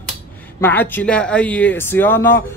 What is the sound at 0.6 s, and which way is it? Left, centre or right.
Speech, centre.